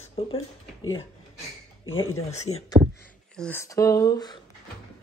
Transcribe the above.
Open? Yeah. Yeah, it does. Yep. Here's the stove.